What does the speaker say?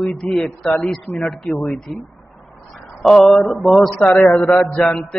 हुई थी, 41 मिनट की हुई थी। और बहुत सारे हजरात जानते।